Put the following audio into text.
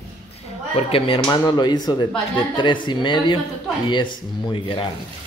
Porque mi hermano lo hizo de 3,5 y es muy grande.